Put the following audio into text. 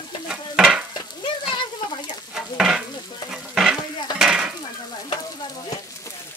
मेरो त म भागिहाल्छु। मैले।